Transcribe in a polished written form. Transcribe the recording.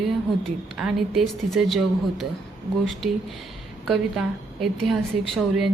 होती आणि तेच तिचं जग होतं. गोष्टी, कविता, ऐतिहासिक शौर्य.